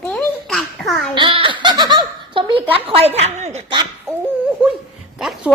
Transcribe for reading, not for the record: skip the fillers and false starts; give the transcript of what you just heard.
กัดคอย อ้าวซอมบี้กัดข่อยทางนั้นก็กัดโอ้ยกัดส